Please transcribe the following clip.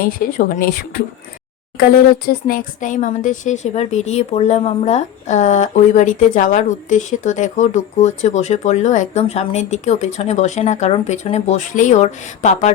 শেষ, ওখানেই শুরু। বিকালের হচ্ছে স্ন্যাক্স টাইম আমাদের শেষ। এবার বেরিয়ে পড়লাম আমরা ওই বাড়িতে যাওয়ার উদ্দেশ্যে। তো দেখো ডুক্কু হচ্ছে বসে পড়লো একদম সামনের দিকে, ও পেছনে বসে না, কারণ পেছনে বসলেই ওর পাপার।